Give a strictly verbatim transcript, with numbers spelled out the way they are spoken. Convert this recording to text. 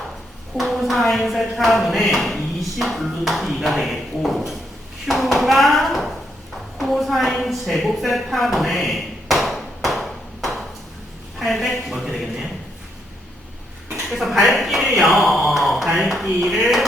코사인 세타분의 이십 루트 이가 되겠고 Q가 코사인 제곱 세타분의 팔백 뭐 이렇게 되겠네요. 그래서 밝기를요, 어, 밝기를.